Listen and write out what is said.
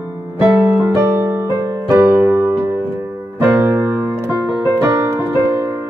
(no speech)